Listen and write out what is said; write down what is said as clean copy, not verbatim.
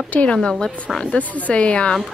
Update on the lip front. This is a